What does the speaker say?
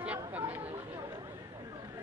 Pas ménagère.